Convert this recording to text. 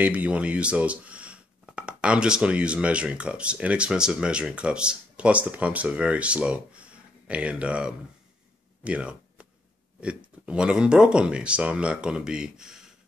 Maybe you want to use those. I'm just going to use measuring cups, inexpensive measuring cups. Plus the pumps are very slow, and you know, one of them broke on me, so I'm not going to be